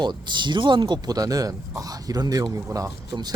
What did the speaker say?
지루한 것보다는 아, 이런 내용이구나, 좀.